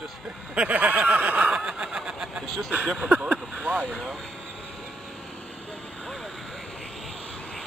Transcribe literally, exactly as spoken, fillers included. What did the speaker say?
It's just a different bird to fly, you know.